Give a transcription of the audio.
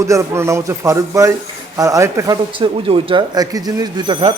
Saudi আরব, ওনার নাম হচ্ছে ফারুক ভাই। আর আরেকটা খাট হচ্ছে ওই যে ওইটা, একই জিনিস দুইটা খাট।